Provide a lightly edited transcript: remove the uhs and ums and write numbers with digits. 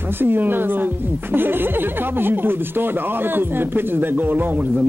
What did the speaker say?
I see you in the covers you do, the story, the articles, the pictures that go along with it is